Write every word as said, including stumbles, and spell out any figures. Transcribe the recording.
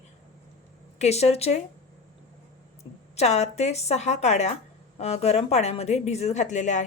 केशरचे चार ते सहा काड्या गरम पाण्यामध्ये भिजत घातलेल्या आहेत.